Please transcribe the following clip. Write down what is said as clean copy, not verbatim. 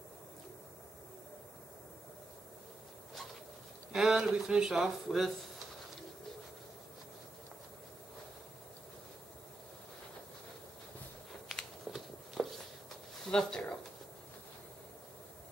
And we finish off with left arrow.